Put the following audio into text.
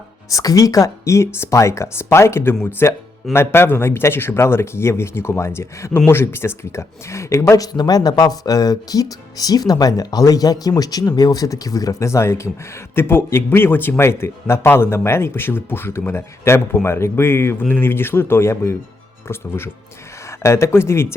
Сквіка і Спайка. Спайк, я думаю, це, напевно, найбітячіший бравлер, який є в їхній команді. Ну, може, після Сквіка. Як бачите, на мене напав кіт, сів на мене, але я якимось чином я його все-таки виграв, не знаю яким. Типу, якби його тімейти напали на мене і почали пушити мене, то я би помер. Якби вони не відійшли, то я би просто вижив. Так ось дивіться.